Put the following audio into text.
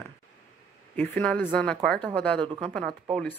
E finalizando a quarta rodada do Campeonato Paulista.